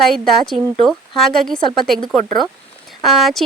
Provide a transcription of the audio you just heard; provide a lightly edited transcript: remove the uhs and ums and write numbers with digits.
ಇದ್ದ ಚಿಂಟು, ಹಾಗಾಗಿ ಸ್ವಲ್ಪ ತೆಗೆದುಕೊಟ್ರು.